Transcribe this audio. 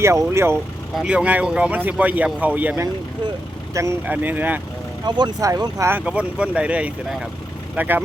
ลี้ยวง่ายกว่าเก่ามันสิบ่เหยียบเขาเหยียบหยังคือจังอันนี้นะเอาวนซ้ายวนขวาก็วนได้เลยจังซี่นะครับ แล้วก็